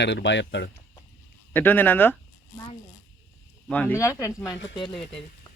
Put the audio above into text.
అడుగురు, బాగా చెప్తాడు. ఎట్టుంది నందు? బాగుంది. అందుకని ఫ్రెండ్స్ మా ఇంట్లో పేర్లు పెట్టేది.